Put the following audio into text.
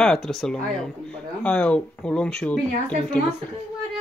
Aia trebuie să luăm. Aia o cumpărăm. Aia o luăm și o Bine, asta e frumoasă că are.